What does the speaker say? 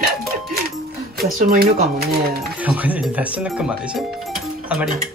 雑種の犬かもね。マジで雑種のクマでしょ。あまり。